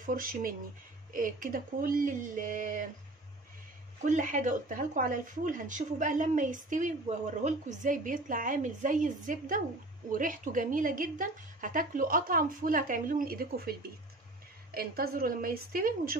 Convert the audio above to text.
يفرش مني. كده كل حاجة قلتها لكم على الفول. هنشوفه بقى لما يستوي وهوريه لكم إزاي بيطلع عامل زي الزبدة وريحته جميلة جدا. هتاكلوا أطعم فول هتعملوه من أيديكم في البيت. انتظروا لما يستوي ونشوف.